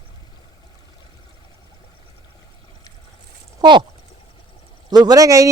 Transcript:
โอ้ หลุดมาได้ไง